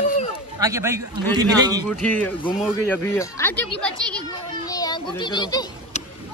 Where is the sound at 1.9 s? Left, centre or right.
Centre.